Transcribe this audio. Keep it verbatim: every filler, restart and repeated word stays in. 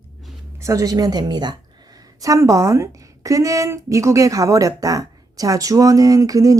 써주시면 됩니다. 삼 번 그는 미국에 가버렸다. 자, 주어는 그는.